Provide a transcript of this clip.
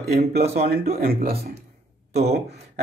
M plus one into M plus one. তো।